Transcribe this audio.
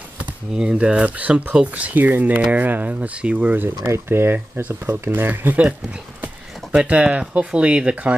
And some pokes here and there. Let's see, where was it? Right there. There's a poke in there. But hopefully the